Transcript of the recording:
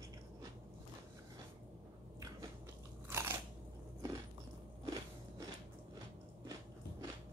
(no speech)